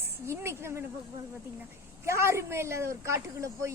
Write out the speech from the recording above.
இன்னைக்கு நம்ம என்ன பார்க்க போறோம் பார்த்தீங்கன்னா, யாருமே இல்லாத ஒரு காட்டுக்குள்ள போய்.